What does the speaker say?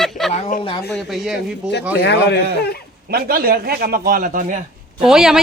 ล้างห้องน้ำก็จะไปแย่งพี่ปุ๊เขาอีกเนาะ มันก็เหลือแค่กรรมกรละตอนเนี้ย โอ้ยอย่ามา